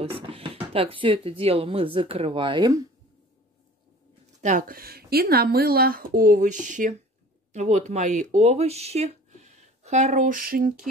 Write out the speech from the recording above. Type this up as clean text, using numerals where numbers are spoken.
Так, все это дело мы закрываем. Так, и намыла овощи. Вот мои овощи хорошенькие.